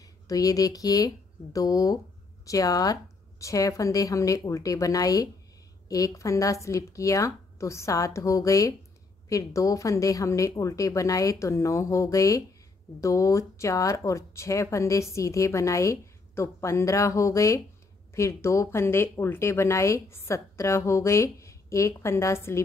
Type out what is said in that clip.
तो ये देखिए 2 4 6 फंदे हमने उल्टे बनाए, एक फंदा स्लिप किया तो 7 हो गए। फिर 2 फंदे हमने उल्टे बनाए तो 9 हो गए। 2 4 और 6 फंदे सीधे बनाए तो 15 हो गए। फिर 2 फंदे उल्टे बनाए 17 हो गए। एक फंदा स्लिप।